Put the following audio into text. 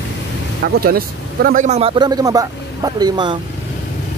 Aku janis pira Mbak iki, Mbak? Pira iki, Mbak? 45.